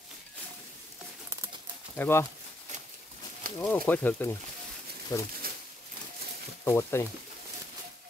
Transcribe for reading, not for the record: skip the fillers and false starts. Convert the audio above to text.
ไปบ่ โอ้ ควายเถิกตัวนี้ ตัวนี้ โตดตัวนี้